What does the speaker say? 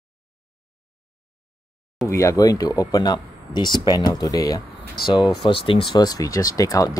We are going to open up this panel today. Yeah? So first things first, we just take out